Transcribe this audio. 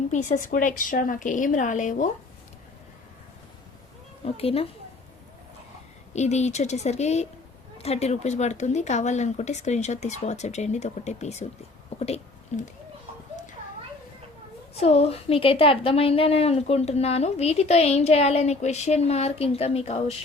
Pieces కూడా extra నాకు ఏం రాలేవు, ఓకేనా? ఇది ఈచ్ వచ్చేసరికి 30 రూపీస్ పడుతుంది. కావాలనుకుంటే స్క్రీన్ షాట్ తీసి వాట్సాప్ చేయండి. ఇది ఒకటే పీస్ ఉంది, ఒకటే ఉంది. సో మీకైతే అర్థమైందని అనుకుంటున్నాను. వీటితో ఏం చేయాలి అనే క్వశ్చన్ మార్క్ ఇంకా మీకు అవసరం.